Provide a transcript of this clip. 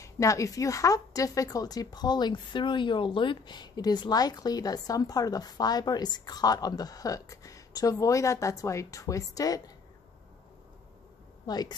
Now, if you have difficulty pulling through your loop, it is likely that some part of the fiber is caught on the hook. To avoid that, that's why I twist it like